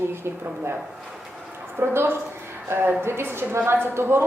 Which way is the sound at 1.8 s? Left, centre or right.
Right.